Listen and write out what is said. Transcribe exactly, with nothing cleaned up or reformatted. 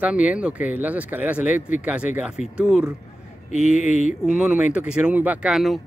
Están viendo que las escaleras eléctricas, el Graffitour y, y un monumento que hicieron muy bacano.